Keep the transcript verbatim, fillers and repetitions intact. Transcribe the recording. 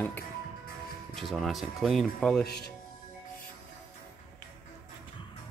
Which is all nice and clean and polished.